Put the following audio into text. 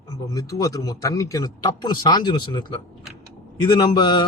நம்ம மெதுவாக திரும்ப தண்ணி கேன் டப்புன்னு சாஞ்சிரும் சின்னத்தில். இது நம்ம.